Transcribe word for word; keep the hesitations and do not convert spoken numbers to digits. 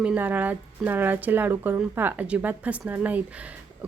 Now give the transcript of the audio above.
नारळा नारळाचे लाडू करून पहा, अजिबात फसणार नाहीत.